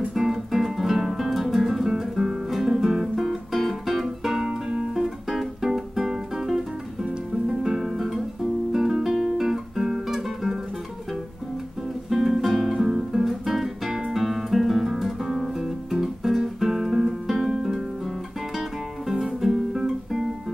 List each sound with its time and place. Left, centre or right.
0.1 s guitar: centre
3.3 s music: centre
4.5 s music: right
4.9 s music: centre
8.7 s guitar: centre
12.1 s guitar: centre
19.0 s music: centre